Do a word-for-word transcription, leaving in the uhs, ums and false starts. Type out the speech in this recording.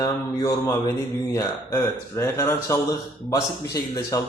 Yorma beni dünya. Evet, R karar çaldık. Basit bir şekilde çaldık.